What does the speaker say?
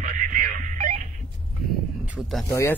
Chuta, todavía.